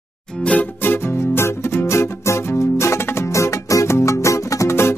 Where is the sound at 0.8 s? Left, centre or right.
Left.